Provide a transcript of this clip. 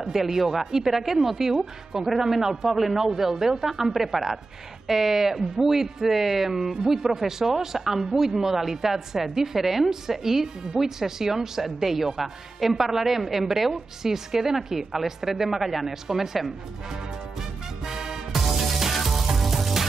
Del ioga. I per aquest motiu, concretament al Poble Nou del Delta, han preparat vuit professors amb vuit modalitats diferents i vuit sessions de ioga. En parlarem en breu si es queden aquí, a l'Estret de Magallanes. Comencem.